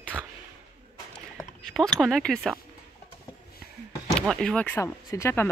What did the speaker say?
Je pense qu'on a que ça. Ouais, je vois que ça, c'est déjà pas mal.